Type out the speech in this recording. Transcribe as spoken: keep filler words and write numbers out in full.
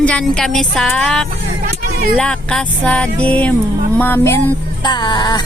Diyan kami sa La Casa de Mamenta.